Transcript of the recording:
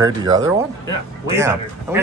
Compared to your other one? Yeah, way better.